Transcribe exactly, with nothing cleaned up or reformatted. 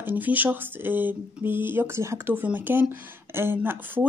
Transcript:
ان في شخص آه، بيقضي حاجته في مكان آه، مقفول.